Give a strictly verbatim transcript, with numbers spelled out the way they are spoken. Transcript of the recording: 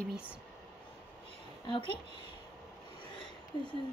Babies. Okay. This is.